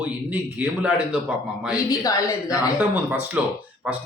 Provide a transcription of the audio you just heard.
ఎన్ని గేములు ఆడిందో పాపం అమ్మాయి. ఈ వీక్ ఆడలేదు కానీ. అంతకుముందు ఫస్ట్ లో.